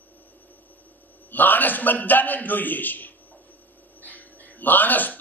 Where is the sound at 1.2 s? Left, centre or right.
Left.